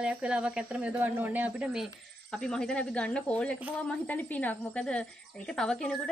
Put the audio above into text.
කාලයක් වෙලාවක් ඇත්තටම යොදවන්න ඕනේ අපිට. මේ අපි මම හිතන්නේ අපි ගන්න කෝල් එක පවා මම හිතන්නේ පිනක්. මොකද ඒක තව කෙනෙකුට.